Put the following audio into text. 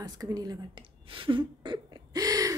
Mask भी नहीं लगाती।